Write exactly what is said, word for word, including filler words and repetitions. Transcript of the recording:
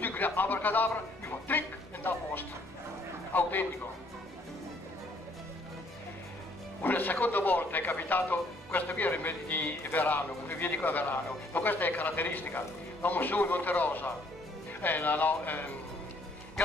Grida abracadabra, mi fa trick e andà a posto. Autentico. Una seconda volta è capitato, questo qui era di Verano, perché vieni qua a Verano, ma questa è caratteristica. Vamo su in Monte Rosa, eh, no, no, ehm,